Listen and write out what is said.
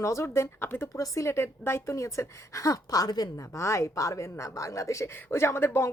নজর দেন, আপনি তো পুরো সিলেটের দায়িত্ব নিয়েছেন। পারবেন না ভাই, পারবেন না। বাংলাদেশে ওই যে আমাদের।